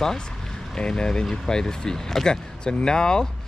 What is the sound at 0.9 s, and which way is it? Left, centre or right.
Speech, left.